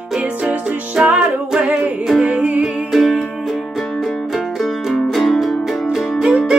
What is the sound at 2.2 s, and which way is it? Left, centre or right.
Music, right.